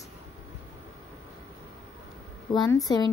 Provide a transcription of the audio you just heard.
170.